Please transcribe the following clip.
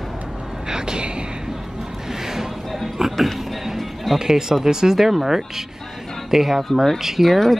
Okay. Okay, so this is their merch. They have merch here.